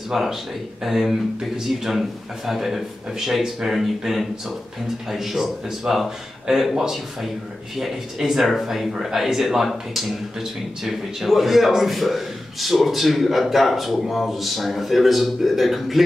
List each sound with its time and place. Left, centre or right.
0.1 s speech: centre